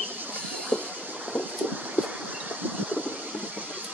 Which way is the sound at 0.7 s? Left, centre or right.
Right.